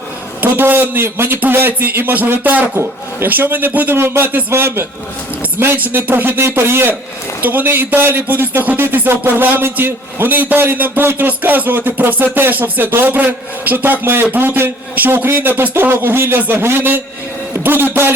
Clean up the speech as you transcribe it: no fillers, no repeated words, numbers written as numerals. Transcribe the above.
Подолані маніпуляції і мажоритарку, якщо ми не будемо мати з вами зменшений прохідний бар'єр, то вони і далі будуть знаходитися в парламенті, вони і далі нам будуть розказувати про все те, що все добре, що так має бути, що Україна без того вугілля загине, будуть далі.